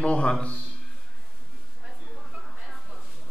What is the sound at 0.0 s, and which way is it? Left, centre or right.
Speech, left.